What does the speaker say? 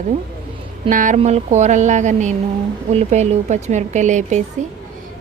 Normal కూరల్లాగా నేను ఉల్లిపాయలు పచ్చిమిరపకాయలు వేపేసి.